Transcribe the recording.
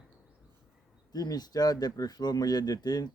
Ті місця, де пройшло моє дитинство.